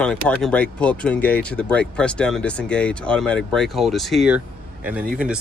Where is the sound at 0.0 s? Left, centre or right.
Centre.